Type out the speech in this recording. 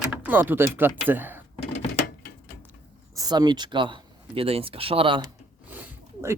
No a tutaj w klatce samiczka wiedeńska szara. No i